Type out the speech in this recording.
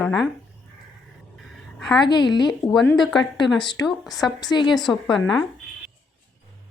ಹಾಗೆ ಇಲ್ಲಿ ಒಂದು ಕಟ್ಟಿನಷ್ಟು ಸಬ್ಸಿಗೆ ಸೊಪ್ಪನ್ನು.